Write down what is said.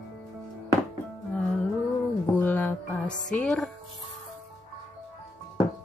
Lalu gula pasir.